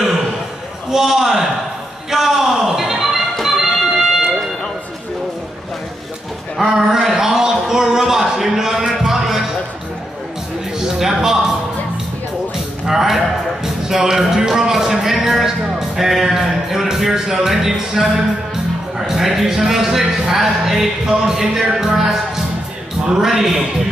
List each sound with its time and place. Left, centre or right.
0.8 s a man's voice: centre
2.0 s music: centre
6.6 s a man's voice: centre
7.0 s a sound: centre
10.8 s music: centre
12.8 s music: centre
13.8 s a sound: centre
16.0 s music: centre
18.9 s a sound: centre
21.3 s a man's voice: centre